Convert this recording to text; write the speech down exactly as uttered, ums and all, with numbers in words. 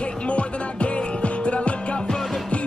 Take more than I gave. Did I look out for the people?